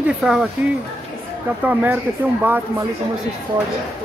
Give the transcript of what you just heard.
De Ferro aqui, Capitão América, tem um Batman ali, como vocês podem.